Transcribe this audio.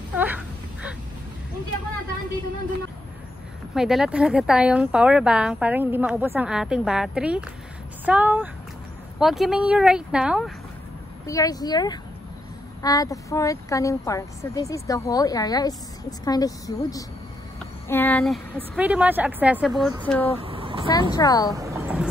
Hindi ako nadaan dito, nandun. May dala talaga tayong power bank para hindi maubos ang ating battery. So, welcoming you right now. We are here at the Fort Canning Park. So this is the whole area. It's kind of huge. And it's pretty much accessible to Central.